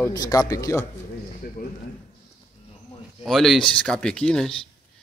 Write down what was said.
O escape aqui, ó. Olha esse escape aqui, né?